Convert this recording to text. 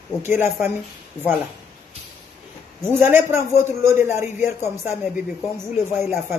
Ok, la famille? Voilà. Vous allez prendre votre l'eau de la rivière comme ça, mes bébés, comme vous le voyez, la famille.